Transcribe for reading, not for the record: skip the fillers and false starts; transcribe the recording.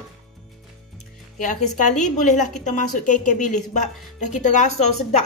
Okey, akhir sekali bolehlah kita masuk ikan bilis sebab dah kita rasa sedap.